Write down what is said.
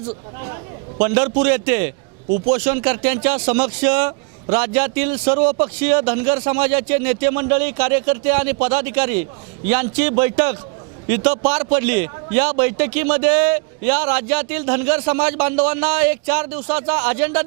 पंढरपूर येथे उपोषणकर्त्यांच्या समक्ष राज्यातील सर्वपक्षीय धनगर समाजाचे नेते मंडळी, कार्यकर्ते आणि पदाधिकारी यांची बैठक इथं पार पडली. या बैठकीमध्ये या राज्यातील धनगर समाज बांधवांना एक 4 दिवसाचा अजेंडा.